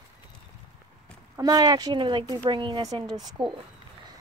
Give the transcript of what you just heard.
I'm not actually going to like be bringing this into school.